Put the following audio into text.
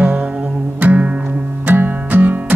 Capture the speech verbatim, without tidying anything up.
(no speech)